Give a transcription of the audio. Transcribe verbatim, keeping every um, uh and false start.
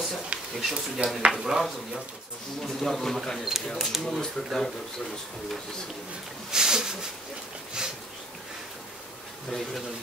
Якщо суддя не відобразив, я про це було заявлено. Чому у нас таке в залі судового засідання?